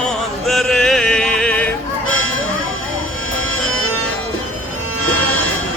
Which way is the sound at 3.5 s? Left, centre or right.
Left.